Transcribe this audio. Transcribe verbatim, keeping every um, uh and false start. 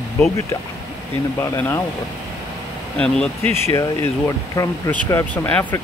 Bogota in about an hour. And Leticia is what Trump described some African.